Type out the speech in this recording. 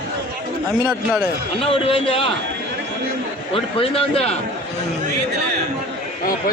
అమ్మినట్టున్నాడే. అన్న, ఒకటి పోయిందా? ఒకటి పోయిందా? ఉందా?